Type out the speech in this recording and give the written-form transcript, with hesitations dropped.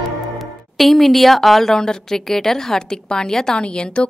Team India allrounder cricketer Hardik Pandya తాను ఎంతో